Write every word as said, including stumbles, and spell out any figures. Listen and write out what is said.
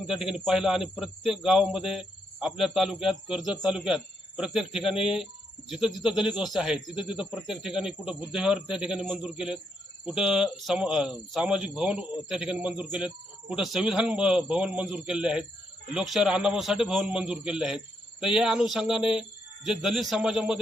त्या ठिकाणी पाहिलं आणि प्रत्येक गावामध्ये आपल्या तालुक्यात, कर्जत तालुक्यात प्रत्येक ठिकाणी जिथं जिथं दलित वस्ती आहे तिथं तिथं प्रत्येक ठिकाणी कुठं बुद्धविहार त्या ठिकाणी मंजूर केलेत, कुठं सम सामाजिक भवन त्या ठिकाणी मंजूर केलेत, कुठं संविधान भ- भवन मंजूर केलेले आहेत, लोकशाहीर अण्णाभाऊ साठे भवन मंजूर केलेले आहेत. तर या अनुषंगाने जे दलित समाजामध्ये.